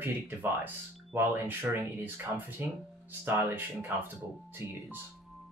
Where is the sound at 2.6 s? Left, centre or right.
Right.